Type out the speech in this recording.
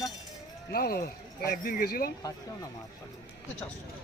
না দাদা, একদিন গেছিলাম। খাচ্ছেও না মাছ। 400।